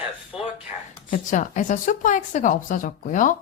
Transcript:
Have four cats. 그쵸. 그래서 super X가 없어졌고요.